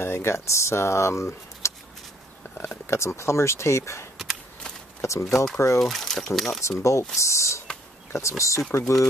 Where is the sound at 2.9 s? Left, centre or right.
Left.